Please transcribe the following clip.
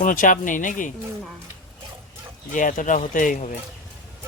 কোনো চাপ নেই নাকি? না। যে এতটা হতেই হবে।